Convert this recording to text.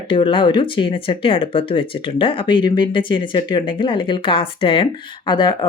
കട്ടിയുള്ള ഒരു ചീനച്ചട്ടി അടുപ്പത്ത് വെച്ചിട്ടുണ്ട്. അപ്പോൾ ഇരുമ്പിന്റെ ചീനച്ചട്ടി ഉണ്ടെങ്കിൽ അല്ലെങ്കിൽ കാസ്റ്റ് അയൺ അത്.